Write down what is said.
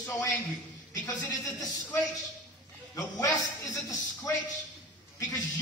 So angry? Because it is a disgrace. The West is a disgrace. Because